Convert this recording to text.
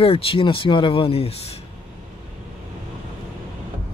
Divertindo a senhora Vanessa.